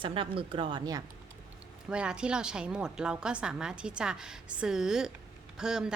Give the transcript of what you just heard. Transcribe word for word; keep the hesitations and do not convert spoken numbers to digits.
สำหรับหมึกหลอดเนี่ย เวลาที่เราใช้หมดเราก็สามารถที่จะซื้อเพิ่ม